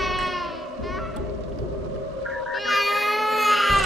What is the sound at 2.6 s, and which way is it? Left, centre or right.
Baby cry, centre.